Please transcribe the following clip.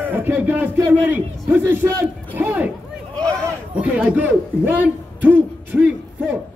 Okay, guys, get ready. Position, high. Okay, I go 1, 2, 3, 4.